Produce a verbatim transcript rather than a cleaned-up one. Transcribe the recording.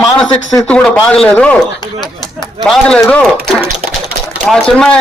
మానసిక స్థితి కూడా బాగలేదు బాగలేదు మా చిన్న.